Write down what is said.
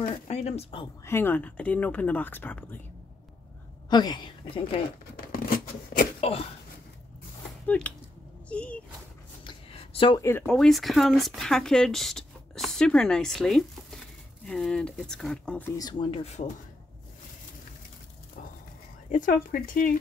Items. Oh, hang on. I didn't open the box properly. Okay, I think I... Oh, look. Yee. So it always comes packaged super nicely, and it's got all these wonderful, oh, it's all pretty.